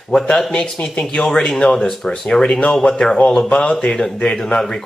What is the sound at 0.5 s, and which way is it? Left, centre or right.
Speech, centre.